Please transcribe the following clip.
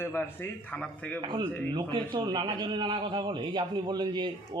পারছি থানার থেকে এখন বলছে লোকের তো নানা জনে নানা কথা বলে। এই যে আপনি বললেন যে।